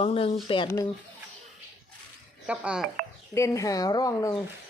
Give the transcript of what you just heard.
21 81 กับเด่น 5 รอง 1